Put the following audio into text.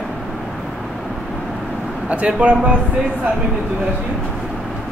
আচ্ছা, এরপর আমরা সেজ সার্ভে নিয়ে চলে আসি।